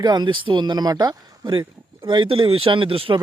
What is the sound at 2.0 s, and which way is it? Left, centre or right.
Speech, right.